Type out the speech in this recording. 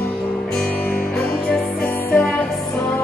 I'm just a sad song.